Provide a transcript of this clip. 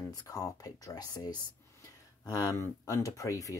Carpet dresses under previous.